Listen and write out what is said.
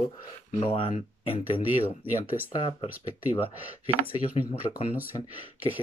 no han entendido. Y ante esta perspectiva, fíjense, ellos mismos reconocen que